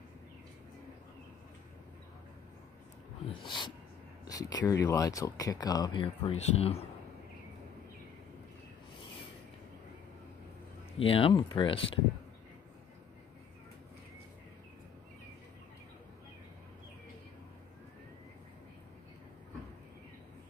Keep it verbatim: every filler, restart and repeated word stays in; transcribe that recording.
Security lights will kick off here pretty soon. Yeah, I'm impressed.